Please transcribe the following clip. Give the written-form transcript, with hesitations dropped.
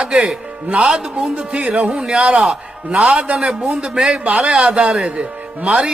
લાગે નાદ બૂંદ થી રહું ન્યારા. નાદ અને બૂંદ બે બારે આધારે છે. મારી.